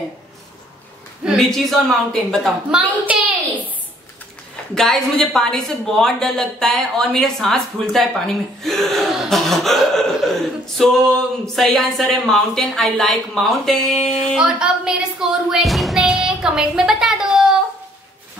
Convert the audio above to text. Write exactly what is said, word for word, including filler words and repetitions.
Beaches और mountain बताओ। Mountains. Guys मुझे पानी से बहुत डर लगता है और मेरा सांस फूलता है पानी में। सो, सही आंसर है mountain. I like mountain. और अब मेरे स्कोर हुए कितने, कमेंट में बता दो।